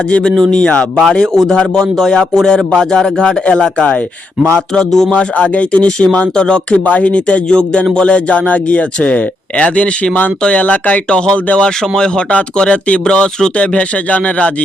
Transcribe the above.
রাজীব নুনিয়া, বাড়ি উধারবন্দ দয়াপুরের বাজারঘাট এলাকায়। মাত্র 2 মাস আগেই তিনি সীমান্ত রক্ষী বাহিনীতে যোগ দেন বলে জানা গিয়েছে। এদিন সীমান্ত এলাকায় টহল দেওয়ার সময় হঠাৎ করে তীব্র স্রোতে ভেসে যান রাজীব।